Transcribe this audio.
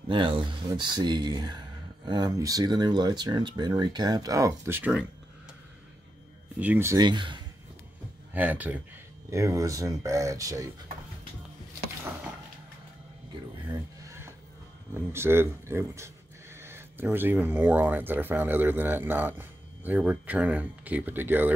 Now, let's see. You see the new lights are in, it's been recapped. Oh, the string. As you can see, had to. It was in bad shape. Get over here. Like I said, there was even more on it that I found other than that knot. They were trying to keep it together.